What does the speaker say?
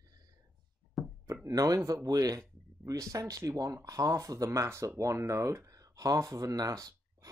But knowing that we essentially want half of the mass at one node, half of the mass